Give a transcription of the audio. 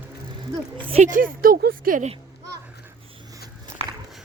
Dur. 8-9 kere.